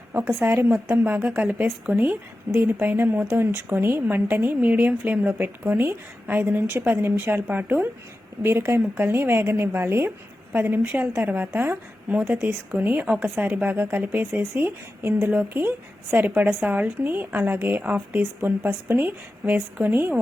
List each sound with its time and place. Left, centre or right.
0.4 s a woman's voice: right